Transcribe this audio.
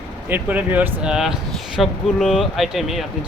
এরপরে ভিউয়ার্স, সবগুলো আইটেমই আপনি।